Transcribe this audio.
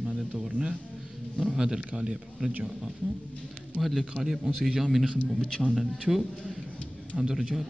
هذا دورناه، نروح هذا ال calibre نرجعو à fond، وهذا ال calibre on sait jamais نخدمو بال channel 2، نعاودو نرجعو.